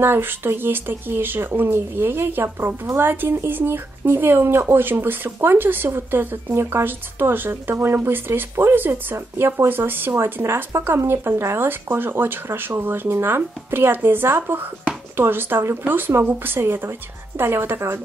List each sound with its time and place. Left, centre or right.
0.0 s speech: right